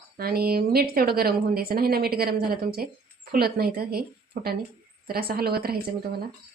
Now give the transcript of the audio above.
आणि मीठ तेवढं गरम होऊन द्यायचं नाही ना, मीठ गरम झालं तुमचे फुलत नाही तर हे फुटाणे. तर असं हलवत राहायचं मी तुम्हाला.